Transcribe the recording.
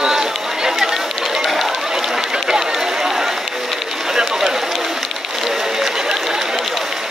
ありがとうございます。